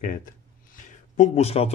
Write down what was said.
Aquest. Puc buscar.